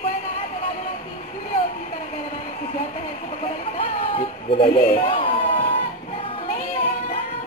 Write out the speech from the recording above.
Buena at nanalo ng Team Studio. Team Barangay naman ang suswertehin sa pagbabalik ng Eat Bulaga, oh. Mayor!